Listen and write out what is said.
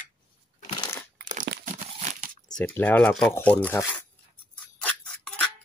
เสร็จแล้วเราก็คนครับ